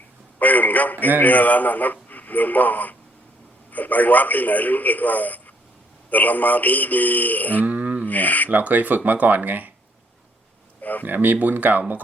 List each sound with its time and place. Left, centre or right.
0.3 s a man's voice: left
7.6 s a sound: right
8.0 s speech: left
8.4 s speech: right
10.8 s a sound: left
11.0 s speech: right